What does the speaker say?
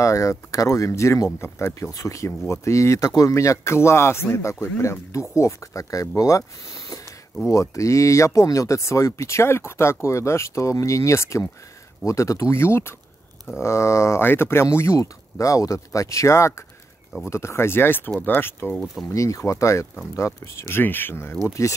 Коровьим дерьмом там топил, сухим, вот. И такой у меня классный такой, прям духовка такая была. Вот. И я помню вот эту свою печальку такую, да, что мне не с кем вот этот уют, а это прям уют, да, вот этот очаг, вот это хозяйство, да, что вот там мне не хватает там, да, то есть женщины. Вот если